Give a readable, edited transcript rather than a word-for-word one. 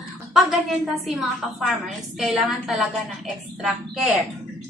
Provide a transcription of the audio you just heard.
Pag ganyan kasi mga ka-farmers, kailangan talaga ng extra care.